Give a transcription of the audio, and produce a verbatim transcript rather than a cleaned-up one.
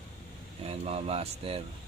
Ayan mga master.